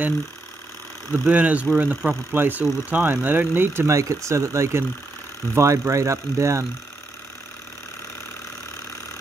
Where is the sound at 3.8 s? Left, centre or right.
Right.